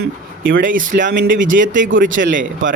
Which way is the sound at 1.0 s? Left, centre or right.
Right.